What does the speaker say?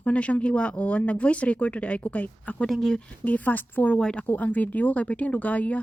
Ako na siyang hiwaon, nag voice record ra ay ko kay ako din gi fast forward ako ang video kay perting dugaya.